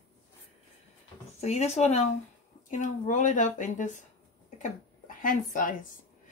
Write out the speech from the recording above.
So you just want to, you know, roll it up in this like a hand size.